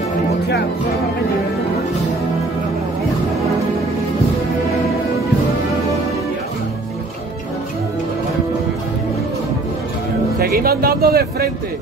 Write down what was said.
Seguimos andando de frente.